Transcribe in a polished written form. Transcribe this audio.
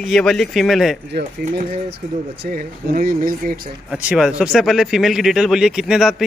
ये वाली एक फीमेल है। जो फीमेल है, इसके दो बच्चे हैं, दोनों भी मेल केट्स हैं। अच्छी बात है। सबसे पहले फीमेल की डिटेल बोलिए, कितने दांत पे?